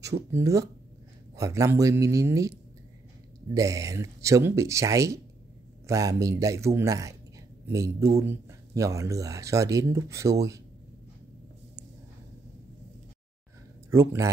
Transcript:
Chút nước khoảng 50 ml để chống bị cháy, và mình đậy vung lại, mình đun nhỏ lửa cho đến lúc sôi. Lúc này.